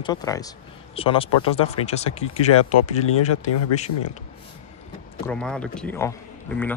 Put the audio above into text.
Atrás. Só nas portas da frente. Essa aqui que já é top de linha já tem o revestimento cromado aqui, ó.